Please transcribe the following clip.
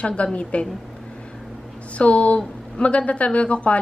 Siyang gamitin. So, maganda talaga.